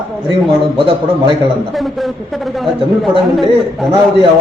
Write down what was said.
அறிமுகமான மொதல் படம் மழைக்காலம் தான். அது தமிழ் படங்களே ஜனாதிபதி.